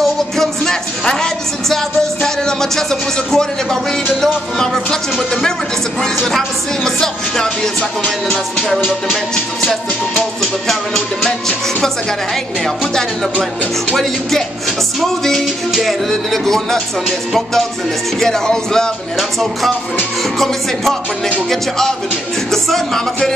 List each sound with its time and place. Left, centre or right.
0.0 s music: centre
2.2 s speech: centre
6.1 s music: centre
8.0 s music: left
10.4 s speech: centre
15.0 s music: centre
18.2 s speech: centre
19.1 s music: centre
21.5 s speech: centre